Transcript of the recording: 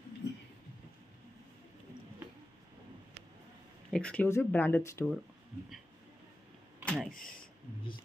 Exclusive branded store. Nice.